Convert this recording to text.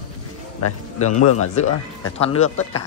Đây, đường mương ở giữa để thoát nước tất cả.